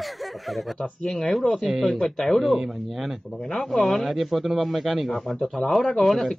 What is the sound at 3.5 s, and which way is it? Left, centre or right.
Speech, centre.